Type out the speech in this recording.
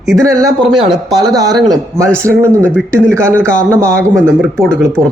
ഇതിനെല്ലാം പുറമെയാണ് പല താരങ്ങളും മത്സരങ്ങളിൽ നിന്ന് വിട്ടുനിൽക്കാൻ കാരണമാകുമെന്നും റിപ്പോർട്ടുകൾ.